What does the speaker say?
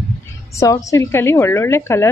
Soft ಸಿಲ್ಕಲ್ಲಿ ಒಳ್ಳೊಳ್ಳೆ colour.